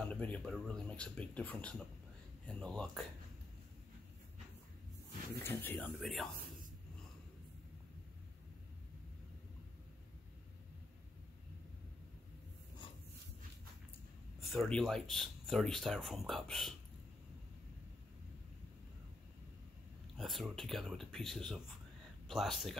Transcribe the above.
On the video, but it really makes a big difference in the look. You can't see it on the video. 30 lights, 30 styrofoam cups. I threw it together with the pieces of plastic.